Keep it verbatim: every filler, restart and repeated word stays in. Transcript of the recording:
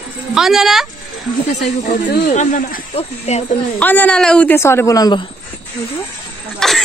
अञ्जना, अञ्जनालाई ऊ त्यहाँ सरले बोलाउनु भयो।